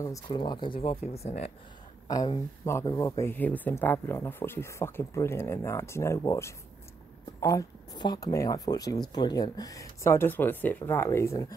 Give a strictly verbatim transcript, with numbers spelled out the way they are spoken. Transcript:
Was called Margot Robbie, wasn't it? Um, Margot Robbie, who was in Babylon. I thought she was fucking brilliant in that. Do you know what? She, I fuck me, I thought she was brilliant. So I just want to see it for that reason.